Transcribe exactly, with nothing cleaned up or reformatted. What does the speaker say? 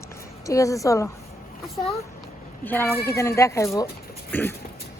ঠিক আছে, চলো। আসো। ঈশান আমাকে কি জানি দেখাইবো।